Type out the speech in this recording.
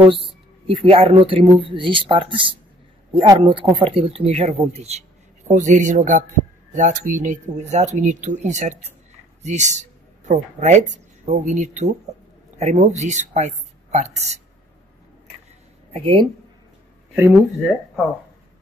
Because if we are not remove these parts, we are not comfortable to measure voltage, because there is no gap that we need to insert this probe, right? So we need to remove these white parts. Again, remove the power.